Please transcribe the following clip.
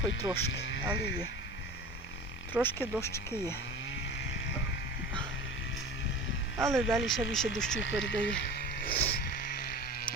Хоч трошки, але є. Трошки дощики є. Але далі ще більше дощів передає.